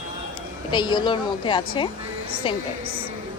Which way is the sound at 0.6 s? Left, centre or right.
Centre.